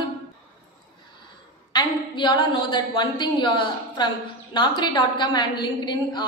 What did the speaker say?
And we all know that one thing, you're from Naukri.com and LinkedIn.